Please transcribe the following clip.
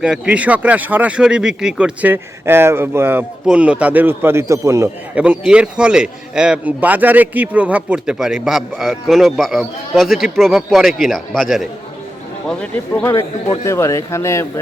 কৃষকরা সরাসরি বিক্রি করছে পণ্য, তাদের উৎপাদিত পণ্য, এবং এর ফলে বাজারে কি প্রভাব পড়তে পারে বা কোনো পজিটিভ প্রভাব পড়ে কিনা বাজারে? পজিটিভ প্রভাব একটু পড়তে পারে। এখানে।